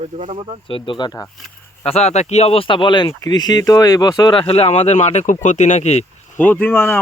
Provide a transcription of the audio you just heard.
14 কাঠা। আচ্ছা, তা কি অবস্থা বলেন? কৃষি তো এবছর আসলে আমাদের মাঠে খুব ক্ষতি নাকি? ক্ষতি মানে।